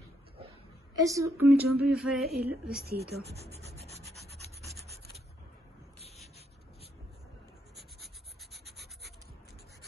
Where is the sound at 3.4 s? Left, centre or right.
Right.